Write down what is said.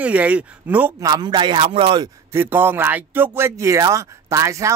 Như vậy nuốt ngậm đầy họng rồi thì còn lại chút ít gì đó, tại sao?